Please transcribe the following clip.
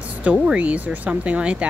Stories or something like that.